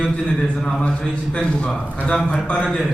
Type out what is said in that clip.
기요틴에 대해서는 아마 저희 집행부가 가장 발빠르게.